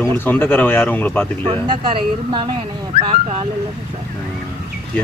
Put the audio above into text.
உங்களுக்கு சொந்தக்காரங்க யாரும் உங்களை பார்த்துக்கலையா? சொந்தக்கார இருந்தாலும் என்னைய பார்க்க ஆள் இல்லைங்க சார்.